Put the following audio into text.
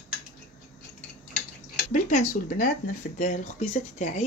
بال pinceau البنات نرفد الخبيزات تاعي.